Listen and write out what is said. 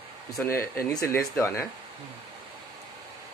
পিছনে নিচে লেস দেওয়া না?